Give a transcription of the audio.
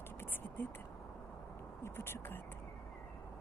Підсвітити і почекати.